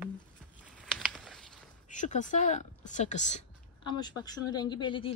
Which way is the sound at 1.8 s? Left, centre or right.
Left.